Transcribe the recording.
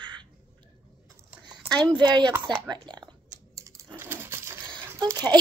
I'm very upset right now. Okay.